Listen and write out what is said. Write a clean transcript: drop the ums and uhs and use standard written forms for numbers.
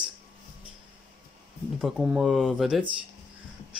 După cum vedeți.